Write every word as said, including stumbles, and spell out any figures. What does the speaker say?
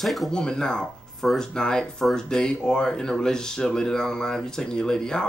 Take a woman out first night, first date, or in a relationship later down the line, if you're taking your lady out.